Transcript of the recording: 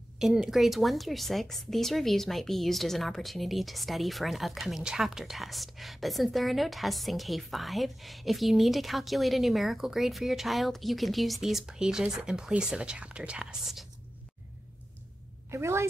In grades 1 through 6, these reviews might be used as an opportunity to study for an upcoming chapter test. But since there are no tests in K-5, if you need to calculate a numerical grade for your child, you could use these pages in place of a chapter test. I realize